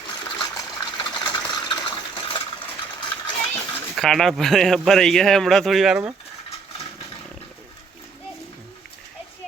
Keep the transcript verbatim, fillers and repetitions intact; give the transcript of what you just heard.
ખાડા ભરાઈ ગયા છે હમણાં થોડી વારમાં.